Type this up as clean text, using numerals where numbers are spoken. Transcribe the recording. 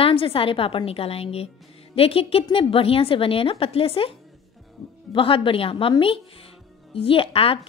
आराम से सारे पापड़ निकल आएंगे। देखिए कितने बढ़िया से बने हैं ना, पतले से, बहुत बढ़िया। मम्मी ये आपकी।